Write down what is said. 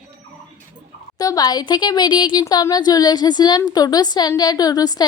তো বাড়ি থেকে বেরিয়ে কিন্তু আমরা চলে এসেছিলাম টোটো স্ট্যান্ডে। আর টোটো।